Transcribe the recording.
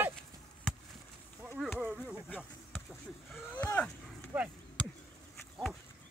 Oui, bien. Cherchez. Ouais.